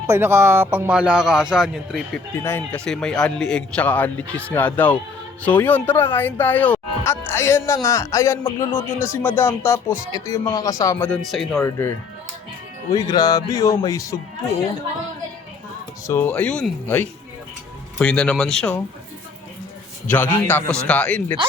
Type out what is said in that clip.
Pinaka pangmalakasan yung 359 kasi may only egg tsaka only cheese nga daw. So yun, tara, kain tayo. At ayan na nga, ayan, magluluto na si Madam. Tapos ito yung mga kasama doon sa in-order. Uy, grabe oh, may sugpo oh. So ayun, ay. Uy na naman siya oh. Jogging tapos kain. Let's